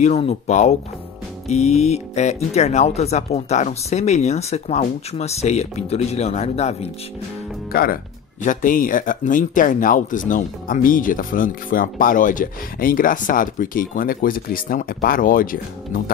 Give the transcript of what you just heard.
No palco e internautas apontaram semelhança com A Última Ceia, pintura de Leonardo da Vinci. Cara, já tem, não é internautas não, a mídia tá falando que foi uma paródia. É engraçado porque quando é coisa cristã é paródia, não tá.